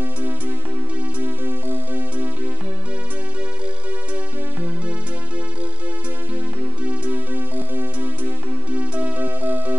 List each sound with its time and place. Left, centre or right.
1.2 s music: right
7.1 s music: right
8.7 s music: right